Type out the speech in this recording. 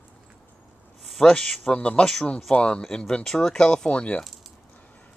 Fresh from the mushroom farm in Ventura, California.